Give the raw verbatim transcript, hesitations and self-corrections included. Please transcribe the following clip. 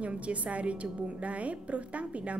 ខ្ញុំជាសែរាជវង្សដែរ ព្រោះតាំងពីដើម។